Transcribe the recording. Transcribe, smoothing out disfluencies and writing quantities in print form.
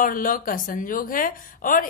और ल का संयोग है और।